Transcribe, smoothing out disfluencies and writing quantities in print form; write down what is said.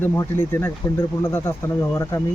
Hotel येथे नाही का, पंढरपूरला जात असताना व्यवहारकामी.